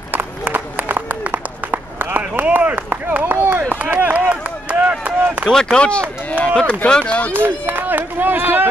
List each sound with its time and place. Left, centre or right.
0.1 s a sound: right
3.8 s chop: right
5.5 s speech: centre
7.3 s speech: right